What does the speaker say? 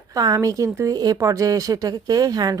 তো আমি কিন্তু এ পর্যায়ে সেটাকে হ্যান্ড